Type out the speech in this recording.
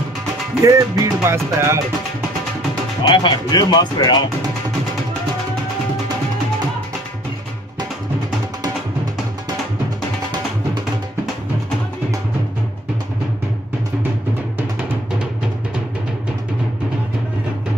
ये बीट मस्त है यार। हाय हाय, ये मस्त है यार।